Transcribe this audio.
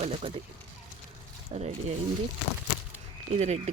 ఒకటి రెడీ అయింది. ఇది రెడ్.